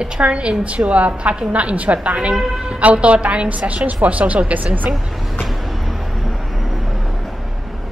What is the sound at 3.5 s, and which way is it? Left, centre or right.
A woman's voice, right.